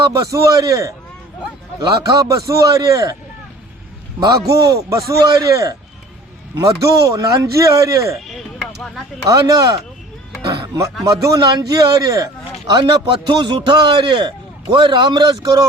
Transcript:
બસુ હારે, લાખા બસુ હારે, બાઘુ બસુ હારે, મધુ નાનજી હારે અને મધુ નાનજી હારે અને પથ્થુ જૂઠા હારે કોઈ રામરસ કરો.